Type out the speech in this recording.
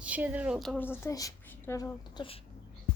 Şeyler oldu orada, değişik bir şeyler oldu. Dur.